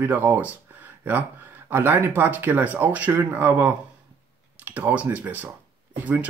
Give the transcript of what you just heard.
Wieder raus. Ja, allein im Partykeller ist auch schön, aber draußen ist besser. Ich wünsche